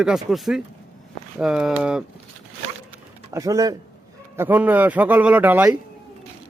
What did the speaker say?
কাজ করছি। আসলে এখন সকালবেলা ঢালাই।